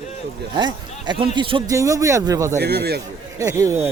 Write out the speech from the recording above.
হ্যাঁ, এখন কি সবজি এইভাবেই আসবে বাজারে? এইভাবেই আসবে। এইভাবে।